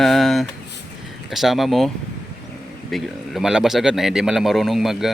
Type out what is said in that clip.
Kasama mo, lumalabas agad na hindi man lang marunong mag